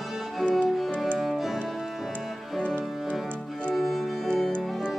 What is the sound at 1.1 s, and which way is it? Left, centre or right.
Music, centre.